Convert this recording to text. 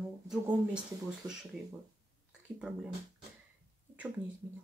В другом месте бы услышали его. Какие проблемы? Ничего бы не изменилось.